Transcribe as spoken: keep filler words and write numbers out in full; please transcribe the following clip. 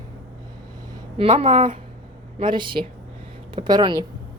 Mama Marysi. Pepperoni.